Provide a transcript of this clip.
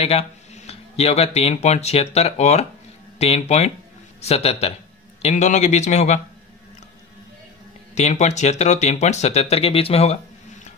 ये होगा 3.76 और 3.77, इन दोनों के बीच में होगा, 3.76 और 3.77 के बीच में होगा।